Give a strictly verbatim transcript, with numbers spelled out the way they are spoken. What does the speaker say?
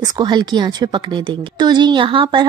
इसको हल्की आंच पे पकने देंगे। तो जी यहाँ पर।